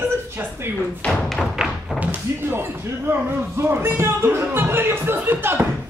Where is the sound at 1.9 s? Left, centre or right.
Right.